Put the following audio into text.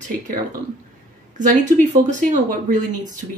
take care of them. Because I need to be focusing on what really needs to be